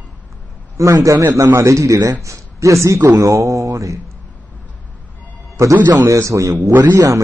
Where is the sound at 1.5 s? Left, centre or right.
Right.